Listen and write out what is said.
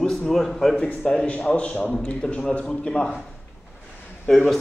Muss nur halbwegs stylisch ausschauen und gilt dann schon als gut gemacht. Der